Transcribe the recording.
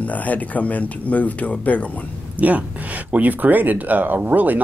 I had to come in to move to a bigger one. Yeah. Well, you've created a really